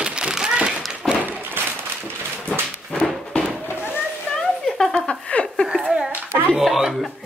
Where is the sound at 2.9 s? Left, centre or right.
Centre.